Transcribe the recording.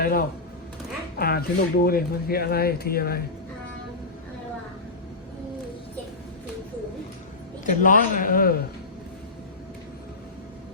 เรา อ่านที่ลูกดูดิมันคืออะไรทีอะไร อะไรวะ700 700ไงเออ